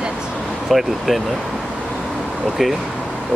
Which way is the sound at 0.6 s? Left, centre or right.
Centre.